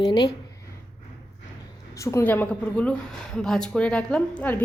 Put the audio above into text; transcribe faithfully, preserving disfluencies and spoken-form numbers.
এনে শুকনো জামা কাপড়গুলো ভাঁজ করে রাখলাম। আর।